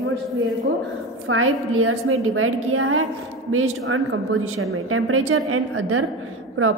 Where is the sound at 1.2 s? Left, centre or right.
Right.